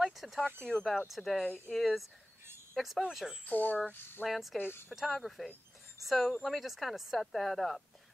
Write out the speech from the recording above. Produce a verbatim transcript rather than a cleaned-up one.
I'd like to talk to you about today is exposure for landscape photography. So let me just kind of set that up.